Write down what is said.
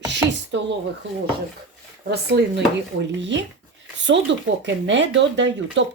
6 столових ложок рослинної олії. Соду поки не додаю. Тобто